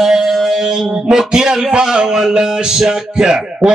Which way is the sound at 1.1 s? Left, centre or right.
Right.